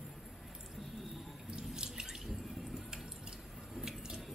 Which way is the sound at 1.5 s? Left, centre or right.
Centre.